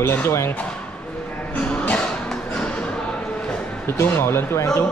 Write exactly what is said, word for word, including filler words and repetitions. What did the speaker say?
Lên chú ăn. Chú, chú ngồi lên chú ăn chú.